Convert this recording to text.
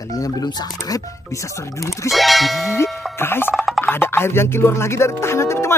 Kalian yang belum subscribe, di subscribe dulu tuh guys. Ini guys, ada air yang keluar lagi dari tanah teman-teman.